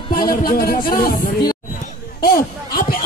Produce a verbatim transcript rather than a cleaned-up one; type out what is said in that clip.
Banyak pelanggaran keras. Oh, api.